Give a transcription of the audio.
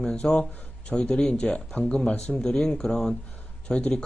하면서 저희들이 이제 방금 말씀드린 그런 저희들이.